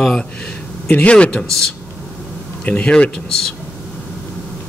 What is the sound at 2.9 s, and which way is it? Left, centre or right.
Speech, centre.